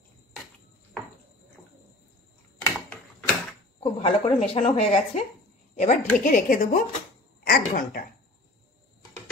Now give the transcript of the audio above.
খুব ভালো করে মেশানো হয়ে গেছে। এবার ঢেকে রেখে দেবো 1 ঘন্টা।